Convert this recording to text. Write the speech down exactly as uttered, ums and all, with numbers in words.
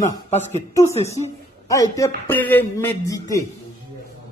Parce que tout ceci a été prémédité.